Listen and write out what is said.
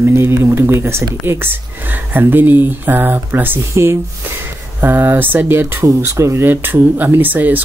Imene lili mutingoyika side x, and then plus here side ya 2, square root ya 2, I mean.